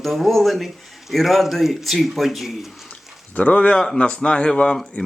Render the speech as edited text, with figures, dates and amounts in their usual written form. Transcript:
Задоволений і радий цій події. Здоров'я, наснаги вам і.